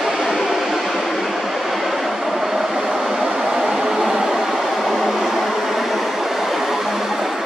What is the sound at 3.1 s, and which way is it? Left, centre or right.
Train, centre.